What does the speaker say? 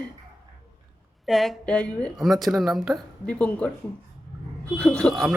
Tag আসবে। আপনার ছেলের নামটা? দীপঙ্কর। আপনার।